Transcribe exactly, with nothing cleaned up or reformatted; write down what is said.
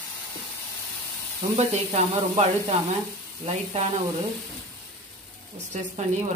ரொம்ப தேய்க்காமல் ரொம்ப அழுத்தாமல் லைட்டான ஒரு ஸ்ட்ரெஸ் பண்ணி.